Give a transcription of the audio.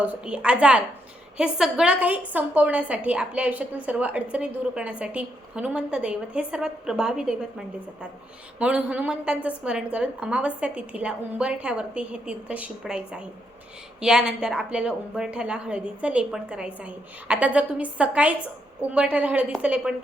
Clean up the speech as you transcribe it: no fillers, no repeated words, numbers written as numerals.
आजार हे सगळं काही संपवण्यासाठी, आपल्या आयुष्यातील सर्व अडचणी दूर करण्यासाठी हनुमंत दैवत हे सर्वात प्रभावी दैवत मानले जातात. म्हणून हनुमंतांचं स्मरण करत अमावस्या तिथीला उंबरठ्यावरती हे तीर्थ शिंपडायचं आहे. यानंतर आपल्याला उंबरठ्याला हळदीचं लेपन करायचं आहे. आता जर तुम्ही सकाळीच उंबरठ्याला हळदीचं लेपन